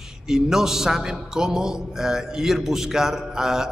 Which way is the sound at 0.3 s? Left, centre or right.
Centre.